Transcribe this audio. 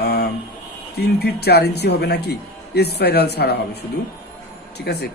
3 fit 4 ইঞ্চি হবে নাকি, spiral ছাড়া হবে শুধু, ঠিক আছে।